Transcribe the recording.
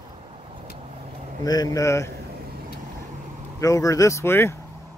And then over this way.